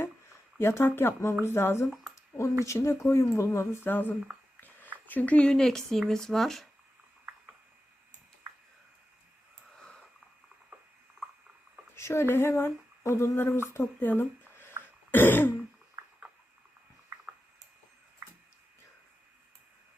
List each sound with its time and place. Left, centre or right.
0.6 s speech: left
0.9 s throat clearing: left
1.5 s speech: left
2.6 s speech: left
5.5 s speech: centre
11.9 s a sound: left
12.3 s speech: left
14.1 s a sound: left
15.1 s throat clearing: left
16.0 s a sound: right